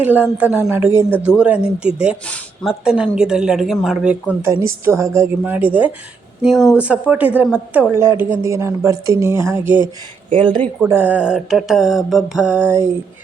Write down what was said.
ಇಲ್ಲ ಅಂತ ನಾನು ಅಡುಗೆಯಿಂದ ದೂರ ನಿಂತಿದ್ದೆ. ಮತ್ತು ನನಗೆ ಇದರಲ್ಲಿ ಅಡುಗೆ ಮಾಡಬೇಕು ಅಂತ ಅನ್ನಿಸ್ತು, ಹಾಗಾಗಿ ಮಾಡಿದೆ. ನೀವು ಸಪೋರ್ಟ್ ಇದ್ದರೆ ಮತ್ತೆ ಒಳ್ಳೆಯ ಅಡುಗೆಯೊಂದಿಗೆ ನಾನು ಬರ್ತೀನಿ. ಹಾಗೆ ಎಲ್ರಿಗೂ ಕೂಡ ಟಾಟಾ, ಬಬ್ಬಾಯ್.